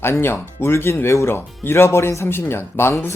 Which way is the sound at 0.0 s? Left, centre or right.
Left.